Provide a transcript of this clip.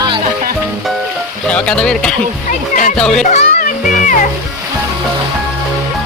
แถวการตะเวทกันการตะเวท